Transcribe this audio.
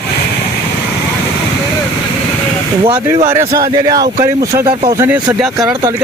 वादळी वाऱ्यासह आलेल्या अवकाळी मुसळधार पावसाने सध्या कराड तालुक्यात.